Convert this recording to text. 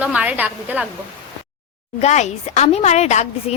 মারে ডাক দিতে লাগবো। গাইস, আমি মারে ডাক দিছি।